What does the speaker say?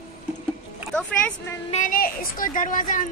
तो फ्रेंड्स मैंने इसको दरवाज़ा।